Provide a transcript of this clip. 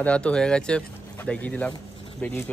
দাওয়া তো হয়ে গেছে, দেখিয়ে দিলাম, বেরিয়ে।